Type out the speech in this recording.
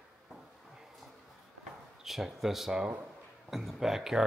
Check this out in the backyard.